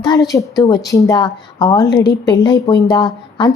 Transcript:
చెప్తూ వచ్చిందా? ఆల్రెడీ పెళ్ళైపోయిందా అని.